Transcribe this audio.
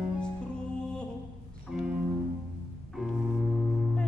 Crux.